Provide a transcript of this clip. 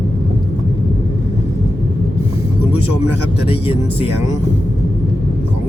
คุณผู้ชมนะครับจะได้ยินเสียง ของ